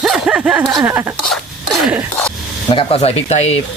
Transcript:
นะครับก็ใส่พริกไทย